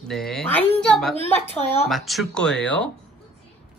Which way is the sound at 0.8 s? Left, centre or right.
Centre.